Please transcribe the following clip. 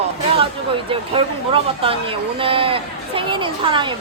그래가지고 이제 결국 물어봤더니 오늘 생일인 사람이.